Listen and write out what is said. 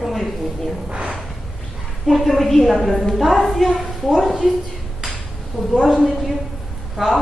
Майбутнє. Мультимедійна презентація, творчість художників К.